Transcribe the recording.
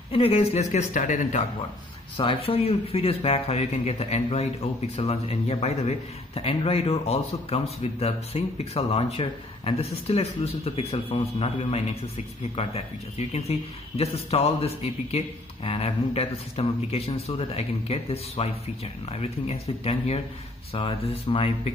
Anyway guys, let's get started and talk about. So I've shown you videos back how you can get the Android O Pixel Launcher, and yeah, by the way, the Android O also comes with the same Pixel Launcher, and this is still exclusive to Pixel phones, not even my Nexus 6P got that feature. So you can see, just install this APK, and I've moved that to system application so that I can get this swipe feature, and everything has been done here. So this is my